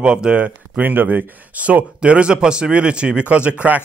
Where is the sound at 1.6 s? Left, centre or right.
Right.